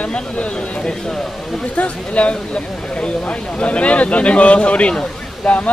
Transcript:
¿Me prestás? Yo tengo dos sobrinos.